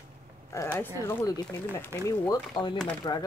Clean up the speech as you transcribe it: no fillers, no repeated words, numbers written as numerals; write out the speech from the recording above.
I still don't know who to give. Maybe work or maybe my brother.